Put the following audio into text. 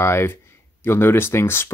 You'll notice things